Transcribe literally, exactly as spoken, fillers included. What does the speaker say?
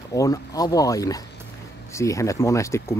On avain siihen, että monesti kun